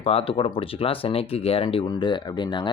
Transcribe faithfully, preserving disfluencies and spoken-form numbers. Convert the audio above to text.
பார்த்து கூட பிடிச்சிக்கலாம். சினைக்கு கேரண்டி உண்டு அப்படின்னாங்க.